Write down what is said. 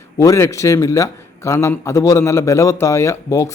ഒരു രക്ഷയുമില്ല. കാരണം അതുപോലെ നല്ല ബലവത്തായ ബോക്സ്.